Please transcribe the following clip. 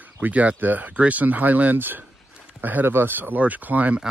We got the Grayson Highlands ahead of us, a large climb.